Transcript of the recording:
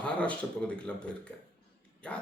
மகாராஷ்டிரா பகுதிக்கெல்லாம் போயிருக்கார். யார்?